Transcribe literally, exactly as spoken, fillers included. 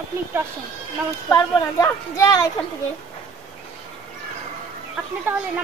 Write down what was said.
আপনি একটু আসেন, নামাজ পারবো না, যা যা এখান থেকে। আপনি তাহলে।